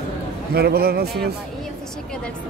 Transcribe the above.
Merhabalar, nasılsınız? Merhaba, iyiyim, teşekkür ederim.